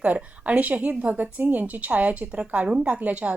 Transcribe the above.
आणि शहीद भगतसिंग यांची छायाचित्र काढून टाकल्याच्या.